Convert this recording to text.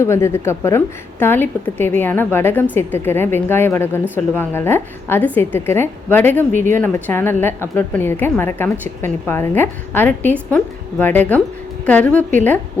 வந்ததுக்கப்புறம் தாளிப்புக்கு தேவையான வடகம் சேர்த்துக்கிறேன். வெங்காய வடகம்னு சொல்லுவாங்கள்ல, அது சேர்த்துக்கிறேன். வடகம் வீடியோ நம்ம சேனலில் அப்லோட் பண்ணியிருக்கேன், மறக்காமல் செக் பண்ணி பாருங்கள். அரை டீஸ்பூன் வடகம், கருவேப்பிலை.